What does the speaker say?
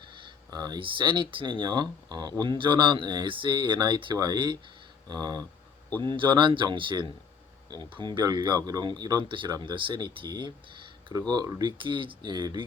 이 sanity는요, 온전한 sanity, 온전한 정신, 분별력 이런 뜻이랍니다. Sanity. 그리고